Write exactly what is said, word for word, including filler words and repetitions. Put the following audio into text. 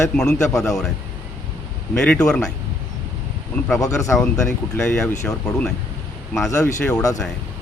आहेत म्हणून त्या पदावर आहेत, मेरिटवर नाही. म्हणून प्रभाकर सावंतांनी कुठल्याही या विषयावर पडू नये. माझा विषय एवढाच आहे.